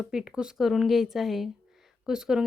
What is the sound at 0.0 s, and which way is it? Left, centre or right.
Speech, centre.